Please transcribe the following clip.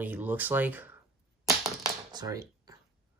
He looks like. Sorry.